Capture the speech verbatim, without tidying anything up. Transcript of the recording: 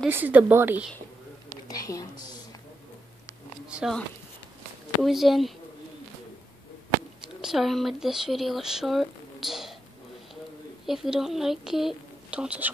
This is the body, the hands. So, it was in. Sorry I made this video short. If you don't like it, don't subscribe.